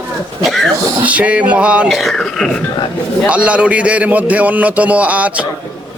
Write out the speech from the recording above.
সে মহান আল্লাহর ওলিদের মধ্যে অন্যতম আজ।